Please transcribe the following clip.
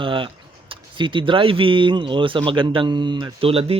City driving o sa magandang tulad dito.